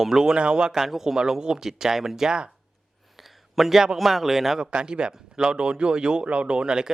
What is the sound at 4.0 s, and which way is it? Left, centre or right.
Speech, centre.